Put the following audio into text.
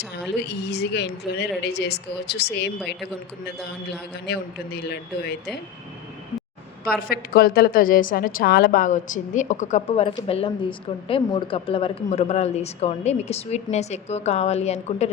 చాలు, ఈజీగా ఇంట్లోనే రెడీ చేసుకోవచ్చు. సేమ్ బయట కొనుక్కున్న దానిలాగానే ఉంటుంది ఈ లడ్డు అయితే. పర్ఫెక్ట్ కొలతలతో చేశాను, చాలా బాగా వచ్చింది. ఒక కప్పు వరకు బెల్లం తీసుకుంటే 3 కప్పుల వరకు మురుమురాలు తీసుకోండి. మీకు స్వీట్నెస్ ఎక్కువ కావాలి అనుకుంటే.